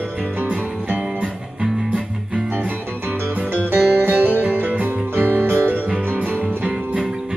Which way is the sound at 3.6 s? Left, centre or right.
Right.